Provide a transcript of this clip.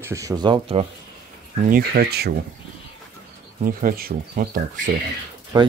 Еще завтра не хочу. Не хочу. Вот так все.